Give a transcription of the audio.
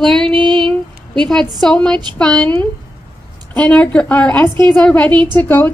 Learning. We've had so much fun, and our Eskeys are ready to go